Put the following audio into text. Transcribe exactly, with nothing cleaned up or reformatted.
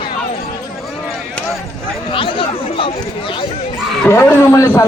దేవుడు మిమ్మల్ని.